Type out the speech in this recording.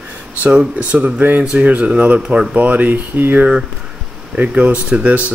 So the vein, so here's another part, body here. It goes to this.